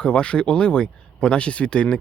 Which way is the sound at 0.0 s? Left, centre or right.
Left.